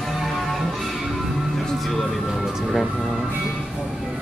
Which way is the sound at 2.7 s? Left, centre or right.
Centre.